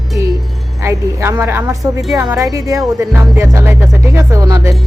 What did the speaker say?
ID, আমার আমার ছবি দিয়ে, আমার আইডি দিয়ে, ওদের নাম দিয়ে চালাইতেছে, ঠিক আছে, ওনাদের।